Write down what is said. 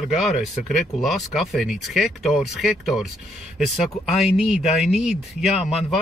Ārā, es saku, reku, las kafejnīca, Hektors, Hektors. Es saku, I need, I need, jā, man.